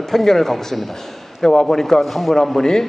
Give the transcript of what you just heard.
편견을 갖고 있습니다. 와 보니까 한 분 한 분이.